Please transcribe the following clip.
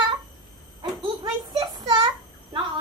And eat my sister. Not.